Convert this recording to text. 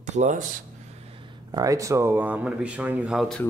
Plus. Alright, so I'm going to be showing you how to